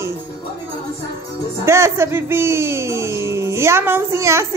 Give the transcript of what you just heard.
Dança, Bibi! E a mãozinha assim.